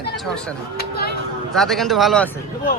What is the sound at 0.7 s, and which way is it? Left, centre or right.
Speech, left.